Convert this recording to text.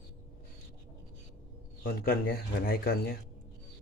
Hơn cân nhé, gần 2 cân nhé.